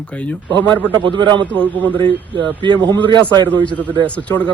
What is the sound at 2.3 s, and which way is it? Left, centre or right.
Speech, right.